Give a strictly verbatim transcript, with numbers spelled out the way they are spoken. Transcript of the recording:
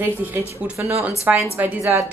Richtig, richtig gut finde. Und zweitens, weil dieser